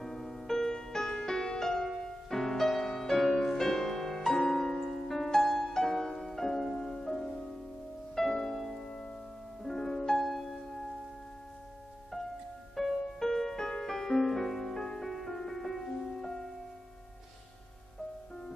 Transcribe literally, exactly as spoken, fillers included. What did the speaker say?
(no speech)